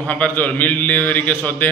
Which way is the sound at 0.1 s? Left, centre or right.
Left.